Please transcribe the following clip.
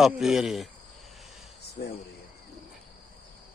Piri. Sve u redu.